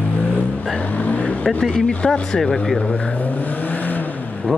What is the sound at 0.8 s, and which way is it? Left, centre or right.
Vehicle, left.